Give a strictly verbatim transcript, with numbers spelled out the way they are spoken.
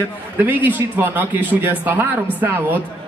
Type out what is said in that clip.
De mégis itt vannak, és ugye ezt a három számot.